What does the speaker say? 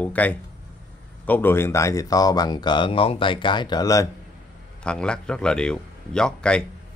Của cây. Cốt đùi hiện tại thì to bằng cỡ ngón tay cái trở lên, thân lắc rất là điệu, giót cây.